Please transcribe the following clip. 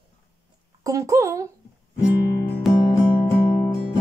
Kumkum.